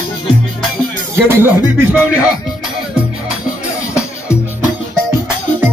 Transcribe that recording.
قال لي حبيبي اسمعوا ليها.